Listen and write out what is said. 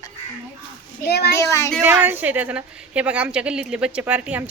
देवांश आहे त्याचं नाव. हे बघा, आमच्या गल्लीतले बच्चे पार्टी आमच्या.